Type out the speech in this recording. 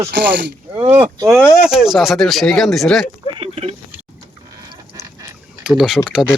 চাচাদের সেই গান দিছে রে। তো দর্শক, তাদের।